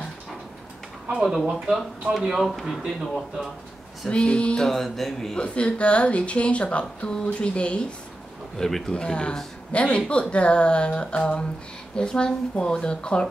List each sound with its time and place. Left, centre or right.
1.2 s speech: centre
4.1 s speech: left
4.6 s music: centre
5.4 s speech: left
8.5 s speech: centre
8.9 s speech: left